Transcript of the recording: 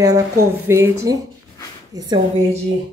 Na cor verde. Esse é um verde.